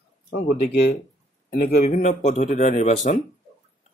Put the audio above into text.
গতিকে এনেকুৱা বিভিন্ন পদ্ধতিৰ দ্বাৰা নিৰ্বাচন।